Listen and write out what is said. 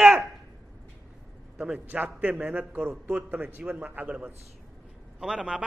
તમે જાતે મહેનત કરો તો જ તમે જીવનમાં આગળ વધશો. અમારા મા.